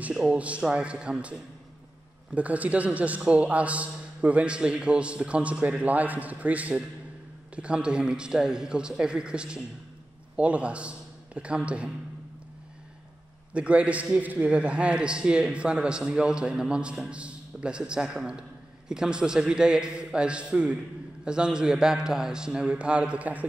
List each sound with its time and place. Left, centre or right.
0.1 s a man's voice: centre
13.5 s a man's voice: centre